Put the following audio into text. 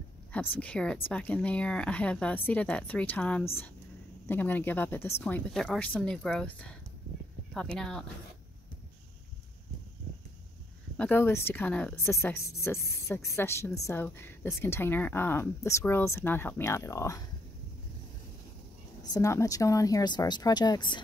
Have some carrots back in there. I have seeded that 3 times. I think I'm going to give up at this point, but there are some new growth popping out. My goal is to kind of succession sow this container. The squirrels have not helped me out at all. So not much going on here as far as projects.